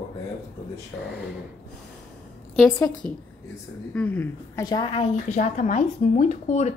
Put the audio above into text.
Correto pra deixar ou não? Esse aqui. Esse ali? Uhum. Já, aí, já tá mais muito curto.